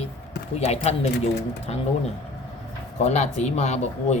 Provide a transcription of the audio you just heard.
ผู้ใหญ่ท่านหนึ่งอยู่ทางนู้นน่ะ ขอราชสีมาบอกโอ้ย